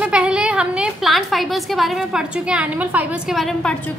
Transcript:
पहले हमने plant fibres के बारे में पढ़ चुके हैं, एनिमल फाइबर्स के बारे में पढ़ चुके।